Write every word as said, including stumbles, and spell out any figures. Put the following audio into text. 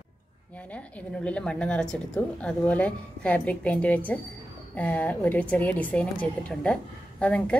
ഞാൻ ഇതിനുള്ളിൽ മണ്ണ് നിറച്ചെടുത്തു. അതുപോലെ ഫാബ്രിക് പെയിൻറ്റ് വെച്ച് ഒരു ചെറിയ ഡിസൈനും ചെയ്തിട്ടുണ്ട്. അത് നിങ്ങൾക്ക്.